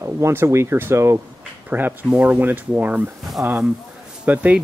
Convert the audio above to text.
Once a week or so, perhaps more when it's warm. But they